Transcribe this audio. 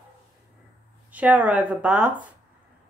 Shower over bath.